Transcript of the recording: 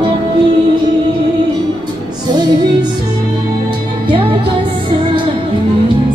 言，誰說也不失。